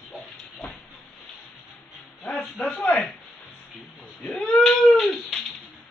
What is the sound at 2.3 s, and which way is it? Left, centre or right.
Speech, centre.